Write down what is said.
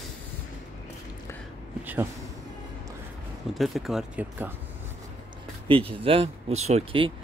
Че? Вот эта квартирка. Видите, да? Высокий.